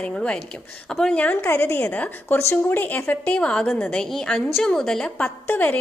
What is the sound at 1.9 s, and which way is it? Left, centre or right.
Speech, left.